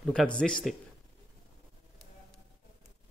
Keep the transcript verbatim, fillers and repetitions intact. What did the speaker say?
Look at this step.